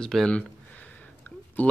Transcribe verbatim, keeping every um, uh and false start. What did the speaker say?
Has been.